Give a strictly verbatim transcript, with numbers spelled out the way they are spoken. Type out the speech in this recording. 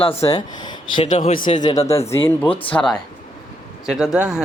আছে, সেটা হয়েছে যেটাতে জিন ভূত ছাড়ায়, সেটাতে।